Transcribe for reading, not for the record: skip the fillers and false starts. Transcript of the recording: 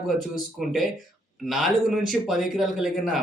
చూసుకుంటే 4 నుంచి 10 ఎకరాలు కలిగిన.